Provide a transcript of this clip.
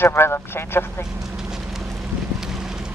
Of rhythm, change of thinking.